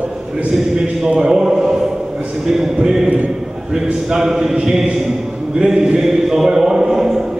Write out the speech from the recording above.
Recentemente em Nova York, recebendo um prêmio, Prêmio Cidade Inteligente, um grande evento em Nova York.